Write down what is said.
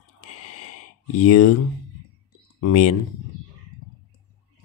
យើងមាន។